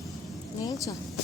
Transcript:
দেখেছো?